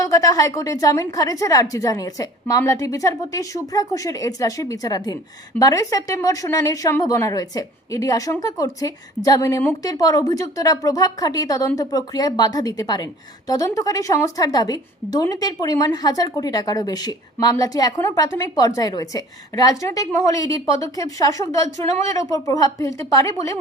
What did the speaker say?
কলকাতা হাইকোর্টে জামিন খারিজের আর্জি জানিয়েছে। মামলাটি বিচারপতি শুভ্রা ঘোষের এজলাসে বিচারাধীন। 12ই সেপ্টেম্বর শুনানির সম্ভাবনা রয়েছে। ইডি আশঙ্কা করছে, জামিনে মুক্তির পর অভিযুক্তরা প্রভাব খাটিয়ে তদন্ত প্রক্রিয়ায় বাধা দিতে পারেন। তদন্তকারী সংস্থার দাবি, দুর্নীতির পরিমাণ হাজার কোটি টাকারও বেশি। মামলাটি এখনও প্রাথমিক পর্যায়ে রয়েছে। রাজনৈতিক মহলে ইডির পদক্ষেপ শাসক দল তৃণমূলের ওপর প্রভাব ফেলতে পারে বলে।